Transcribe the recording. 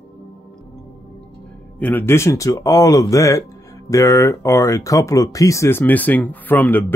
In addition to all of that, there are a couple of pieces missing from the